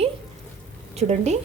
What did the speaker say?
చూడండి.